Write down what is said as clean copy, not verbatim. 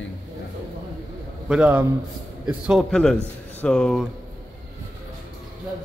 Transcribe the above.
But it's 12 pillars, so.